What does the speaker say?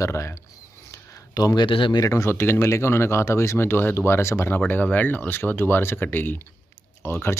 कर रहा है। तो हम गए थे सर मेरठ में सोतीगंज में लेकर, उन्होंने कहा था भाई इसमें जो है दोबारा से भरना पड़ेगा वेल्ड और उसके बाद दोबारा से कटेगी और खर्च।